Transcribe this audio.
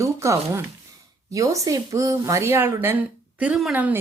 லூக்காவும் யோசேப்பு மரியாளுடன் திருமணம்